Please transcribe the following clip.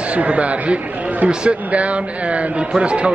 Super bad. He was sitting down and he put his toe